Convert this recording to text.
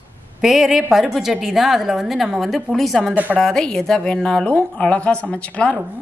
பேரே பருப்பு சட்டி தான். அதில் வந்து நம்ம வந்து புளி சம்மந்தப்படாத எதை வேணாலும் அழகாக சமைச்சிக்கலாம். ரொம்ப.